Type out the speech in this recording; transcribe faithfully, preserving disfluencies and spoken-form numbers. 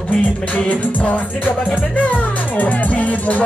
Weed me need, pass the grabber, give me now. Weed me.